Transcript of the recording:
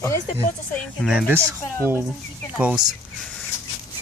And then this hole goes.